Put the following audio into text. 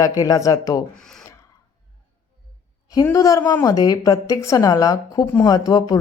केला जातो. हिंदू धर्मामध्ये प्रत्येक सणाला खूप महत्त्वपूर्ण.